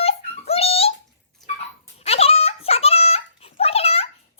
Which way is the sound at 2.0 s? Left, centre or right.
Centre.